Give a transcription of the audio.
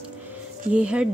ये है।